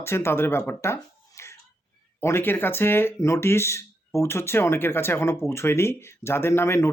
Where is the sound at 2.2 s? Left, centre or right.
Left.